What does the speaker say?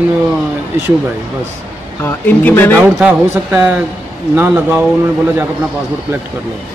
Issue भाई बस। हाँ, इनकी मैंने डाउट था, हो सकता है ना लगाओ, उन्होंने बोला जाकर अपना पासपोर्ट कलेक्ट कर लो।